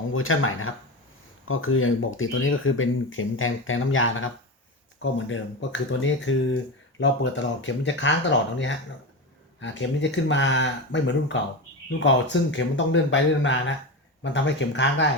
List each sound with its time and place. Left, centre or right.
0.1 s speech: left